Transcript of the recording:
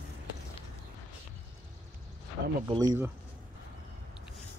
I'm a believer.